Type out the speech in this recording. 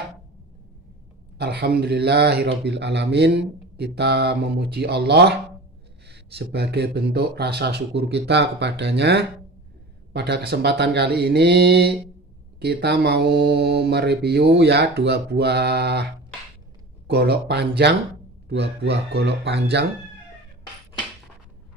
Alhamdulillahirabbil alamin. Kita memuji Allah sebagai bentuk rasa syukur kita kepadanya. Pada kesempatan kali ini kita mau mereview ya dua buah golok panjang, dua buah golok panjang.